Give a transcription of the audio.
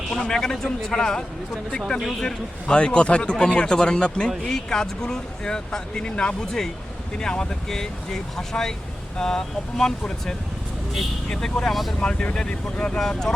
কোনো মেকানিজম ছাড়া প্রত্যেকটা নিউজের ভাই, কথা একটু কম বলতে পারেন না আপনি? এই কাজগুলো তিনি না বুঝেই তিনি আমাদেরকে যে ভাষায় অপমান করেছেন, এতে করে আমাদের মাল্টিমিডিয়া রিপোর্টাররা চরম।